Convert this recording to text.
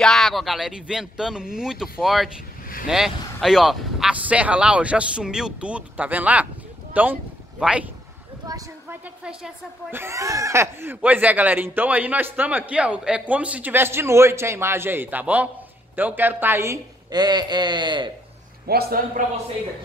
Água, galera, e ventando muito forte, né? Aí, ó, a serra lá, ó, já sumiu tudo, tá vendo lá? Então, vai. Eu tô achando que vai ter que fechar essa porta aqui. Pois é, galera, então aí nós estamos aqui, ó, é como se tivesse de noite a imagem aí, tá bom? Então eu quero tá aí mostrando pra vocês aqui.